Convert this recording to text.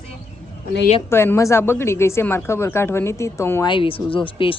અને એક તો એને મજા બગડી ગઈ છે, મારે ખબર કાઢવાની હતી તો હું આવી છું જો સ્પેશિયલ.